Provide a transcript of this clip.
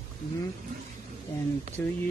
And 2 years.